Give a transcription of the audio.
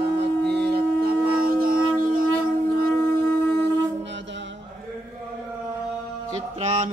चित्रानु।